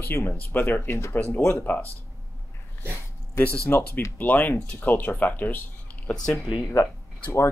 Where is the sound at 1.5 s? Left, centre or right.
Left.